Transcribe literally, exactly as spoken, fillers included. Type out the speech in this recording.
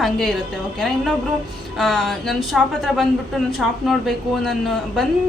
ಹಾಗೆ ಇರುತ್ತೆ, ಓಕೆನಾ? ಇನ್ನೊಬ್ಬರು ನನ್ನ ಶಾಪ್ ಹತ್ರ ಬಂದುಬಿಟ್ಟು ನನ್ನ ಶಾಪ್ ನೋಡಬೇಕು, ನಾನು ಬಂದು.